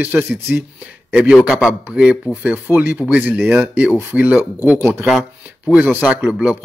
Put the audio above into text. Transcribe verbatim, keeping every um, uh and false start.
Manchester City, ebyen yo kapab prè pou fè foli pou Brezilyen et ofri l gwo kontra. Pou rezon sa, klub lan.